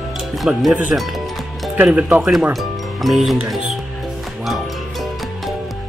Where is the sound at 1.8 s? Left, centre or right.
Right.